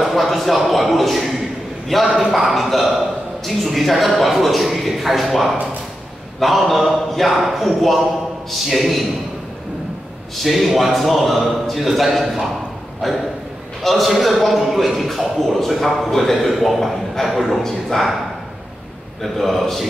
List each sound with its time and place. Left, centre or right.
0.0 s a man's voice: centre
10.3 s a man's voice: centre
19.2 s a man's voice: centre